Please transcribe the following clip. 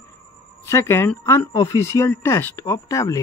Second, unofficial test of tablet.